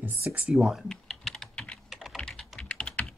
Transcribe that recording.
Is 61.